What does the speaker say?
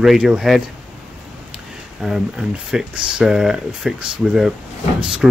Radial head and fix with a screw.